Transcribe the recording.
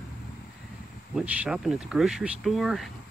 Went shopping at the grocery store.